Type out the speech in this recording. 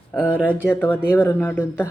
ರಾಜ್ಯ ಅಥವಾ ದೇವರ ನಾಡು ಅಂತ.